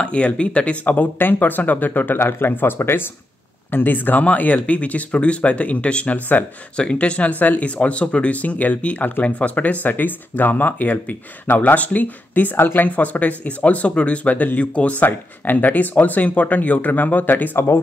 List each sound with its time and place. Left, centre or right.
0.0 s speech: left
2.1 s speech: left
3.7 s speech: left
6.8 s speech: left
9.8 s speech: left
12.8 s speech: left